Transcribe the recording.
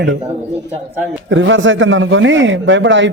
Reverse అవుతుంది అనుకొని భయపడి.